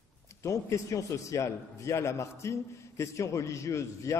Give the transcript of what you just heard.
Donc, question sociale via Lamartine, question religieuse via